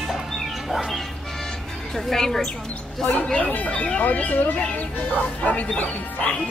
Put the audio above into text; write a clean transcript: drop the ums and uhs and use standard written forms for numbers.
It's her favorite. Oh, you get it? Oh, just a little bit? Let me get the piece.